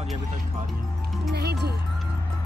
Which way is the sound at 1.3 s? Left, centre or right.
Right.